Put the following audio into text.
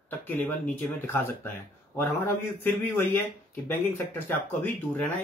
तक के लेवल नीचे में दिखा सकता है। और हमारा भी फिर भी वही है कि बैंकिंग सेक्टर से आपको अभी दूर रहना है।